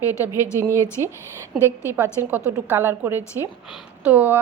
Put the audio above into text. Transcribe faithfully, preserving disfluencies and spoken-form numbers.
এটা ভেজে নিয়েছি। দেখতেই পাচ্ছেন কতটুকু কালার করেছি। তো।